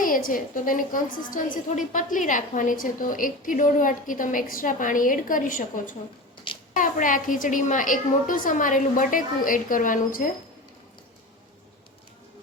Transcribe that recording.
છે તો તેની કન્સિસ્ટન્સી થોડી પતલી રાખવાની છે, તો 1થી 1.5 વાટકી તમે એક્સ્ટ્રા પાણી એડ કરી શકો છો. આપણે આ ખીચડીમાં એક મોટું સમારેલું બટેકું એડ કરવાનું છે.